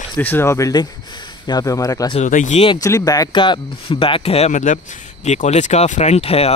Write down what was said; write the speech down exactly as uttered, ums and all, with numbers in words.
This is our building. यहाँ पे हमारा क्लासेस होता है। ये एक्चुअली बैक का बैक है, मतलब ये कॉलेज का फ्रंट है।